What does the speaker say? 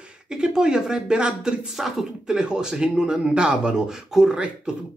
E che poi avrebbe raddrizzato tutte le cose che non andavano, corretto tutte